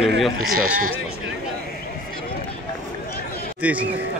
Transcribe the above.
125 تبارك الله. ديتي.